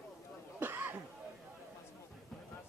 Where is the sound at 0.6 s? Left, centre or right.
Right.